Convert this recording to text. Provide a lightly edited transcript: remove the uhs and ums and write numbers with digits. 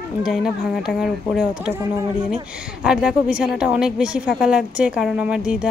জানি না ভাঙা টাঙার উপরে অতটা কোনো আমার ইয়ে নেই। আর দেখো বিছানাটা অনেক বেশি ফাঁকা লাগছে, কারণ আমার দিদা।